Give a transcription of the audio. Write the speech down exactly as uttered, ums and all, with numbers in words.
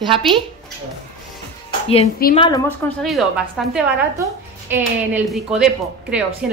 ¿You happy? Y encima lo hemos conseguido bastante barato en el Brico Dépôt, creo. Sí, en